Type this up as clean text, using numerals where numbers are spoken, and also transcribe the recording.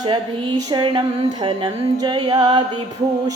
ಭೀಷಣಂ ಧನಂಜಯಾದಿಭೂಷಣಂ.